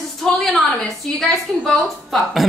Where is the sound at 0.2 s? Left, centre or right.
Centre.